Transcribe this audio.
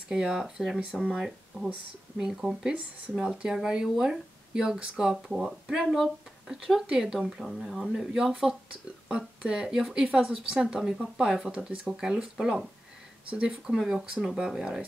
Ska jag fira midsommar hos min kompis som jag alltid gör varje år. Jag ska på bröllop. Jag tror att det är de planerna jag har nu. Jag har fått att i födelsedagspresent av min pappa har jag fått att vi ska åka luftballong. Så det kommer vi också nog behöva göra i